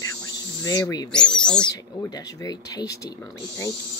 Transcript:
That was very, very, oh, that's very tasty, Mommy. Thank you.